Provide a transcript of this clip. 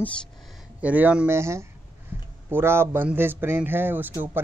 Rayon में है, पूरा बंधेज प्रिंट है, उसके ऊपर।